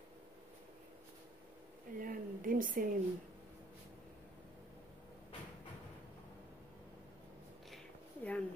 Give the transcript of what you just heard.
Ayan, dim sim. Yan.